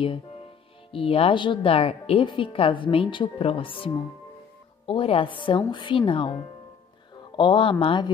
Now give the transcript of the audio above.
E ajudar eficazmente o próximo. Oração final. Ó amável